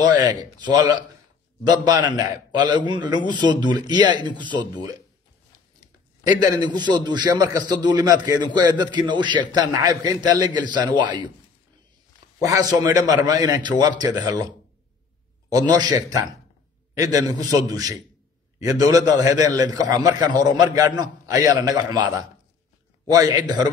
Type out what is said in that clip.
Eegay dad baana nacab, waa lagu soo duulay. Iyaa idinku soo duulay? Ciddan idinku soo duushee mar kasta duulimaadka idinku ee dadkiina u sheegtaan nacaybka intaa la gelisaan waa ayo? Waxaa soo maydhan baan rabnaa inaan jawaabteeda helo ood noo sheegtaan ciddan idinku soo duushay iyo dowladdaad heedeen laydinka xumaa. Markaan horumar gaadhno ayaa lanaga xumaadaa, waayo cidda.